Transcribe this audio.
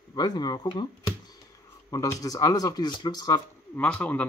Weiß nicht mehr, mal gucken. Und dass ich das alles auf dieses Glücksrad mache und dann